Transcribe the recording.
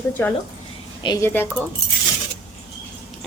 তো চলো, এই যে দেখো।